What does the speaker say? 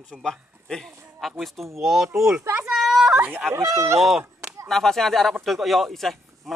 Sumpah. Aku wis tuwa, Tul. Bakso. Ini aku wis tuwa. Nafasnya nanti arep pedhot kok ya isih.